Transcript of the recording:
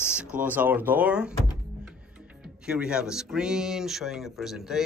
Close our door. Here we have a screen showing a presentation.